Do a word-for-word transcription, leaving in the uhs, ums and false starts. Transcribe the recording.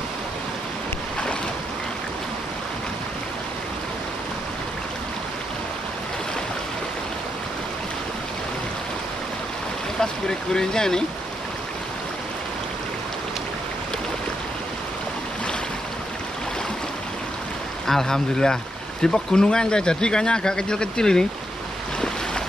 Ini pas gurih-gurihnya nih. Alhamdulillah. Di pegunungan ya, jadi ikannya agak kecil-kecil ini.